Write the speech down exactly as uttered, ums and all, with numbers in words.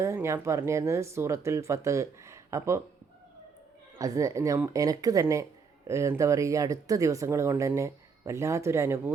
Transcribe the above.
ഞാൻ പറഞ്ഞു തരുന്നത് സൂറത്തുൽ ഫത്ഹ്. അപ്പോൾ അത് എനിക്ക് തന്നെ എന്താ പറയുക, ഈ അടുത്ത ദിവസങ്ങൾ കൊണ്ട് തന്നെ വല്ലാത്തൊരു അനുഭൂതി.